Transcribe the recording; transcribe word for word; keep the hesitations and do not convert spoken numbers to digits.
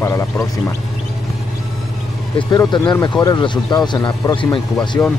Para la próxima. Espero tener mejores resultados en la próxima incubación.